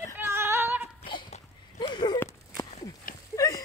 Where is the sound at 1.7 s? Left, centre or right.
Left.